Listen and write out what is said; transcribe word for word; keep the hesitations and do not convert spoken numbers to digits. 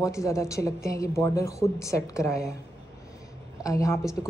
बहुत ही ज़्यादा अच्छे लगते हैं। ये बॉर्डर ख़ुद सेट कराया है। यहाँ पे इस पर।